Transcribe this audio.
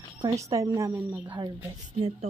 First time namin mag-harvest nito.